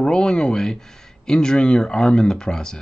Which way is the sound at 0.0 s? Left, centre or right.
Centre.